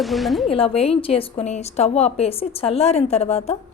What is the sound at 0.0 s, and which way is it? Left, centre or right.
Speech, centre.